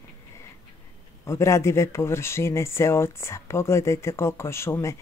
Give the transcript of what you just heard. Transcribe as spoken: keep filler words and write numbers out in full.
Obradive površine seoca. Pogledajte koliko šume.